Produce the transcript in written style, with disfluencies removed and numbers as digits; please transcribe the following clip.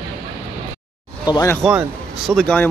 طبعا يا اخوان صدق أنا.